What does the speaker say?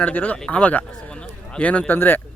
ನಡೆದಿರೋದು ಆವಾಗ. ಏನಂತಂದರೆ.